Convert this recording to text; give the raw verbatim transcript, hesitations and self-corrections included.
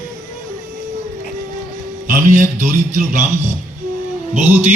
আমি এক দরিদ্র ব্রাহ্মণ, বহু।